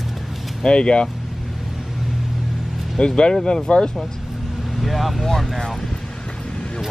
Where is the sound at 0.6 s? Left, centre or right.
Left.